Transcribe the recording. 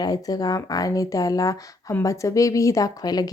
काम आणि त्याला हंबाचं बेबीही दाखवायला.